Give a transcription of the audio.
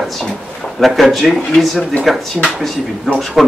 SIM. La 4G يلزم des cartes SIM spécifiques. Donc شكون؟